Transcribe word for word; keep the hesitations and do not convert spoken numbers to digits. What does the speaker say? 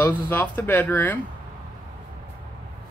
Closes off the bedroom.